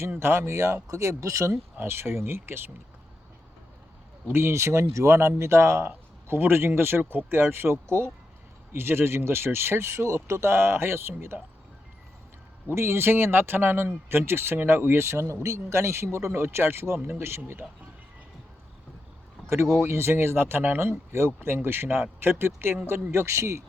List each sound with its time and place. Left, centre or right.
0.2 s speech: right
1.8 s speech: right
4.3 s speech: right
5.9 s a man's voice: right
12.7 s speech: right
19.5 s speech: right